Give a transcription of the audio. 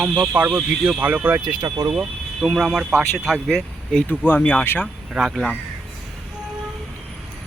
সম্ভব পারবো ভিডিও ভালো করার চেষ্টা করব, তোমরা আমার পাশে থাকবে, এইটুকু আমি আশা রাখলাম।